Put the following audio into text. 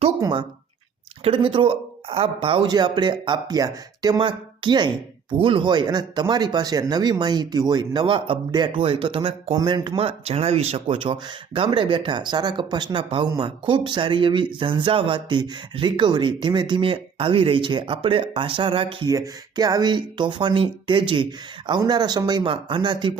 ટૂંકમાં ખેડૂત મિત્રો, આ ભાવ જે આપણે આપ્યા તેમાં ક્યાંય ભૂલ હોય અને તમારી પાસે નવી માહિતી હોય, નવા અપડેટ હોય તો તમે કોમેન્ટમાં જણાવી શકો છો. ગામડે બેઠા સારા કપાસના ભાવમાં ખૂબ સારી એવી ઝંઝાવાતી રિકવરી ધીમે ધીમે આવી રહી છે. આપણે આશા રાખીએ કે આવી તોફાની તેજી આવનારા સમયમાં આનાથી.